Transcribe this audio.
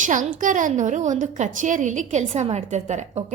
ಶಂಕರ್ ಅನ್ನೋರು ಒಂದು ಕಚೇರಿಲಿ ಕೆಲಸ ಮಾಡ್ತಿರ್ತಾರೆ. ಓಕೆ.